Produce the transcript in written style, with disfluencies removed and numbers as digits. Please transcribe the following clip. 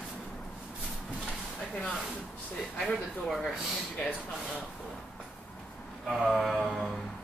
I came out to see, I heard the door and heard you guys come up.